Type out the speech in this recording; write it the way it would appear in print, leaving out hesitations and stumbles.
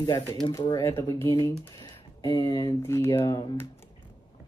You got the Emperor at the beginning and the